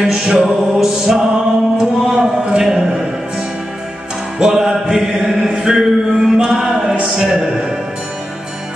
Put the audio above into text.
Show someone else what I've been through myself.